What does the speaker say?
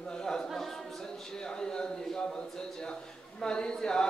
مرض، مخصوصاً شیعہ دیگا ملسہ چا مریض۔